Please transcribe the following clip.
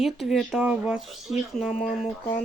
Вітаю вас всіх на моєму каналі.